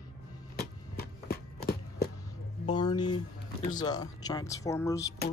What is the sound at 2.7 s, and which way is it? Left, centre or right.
Speech, centre.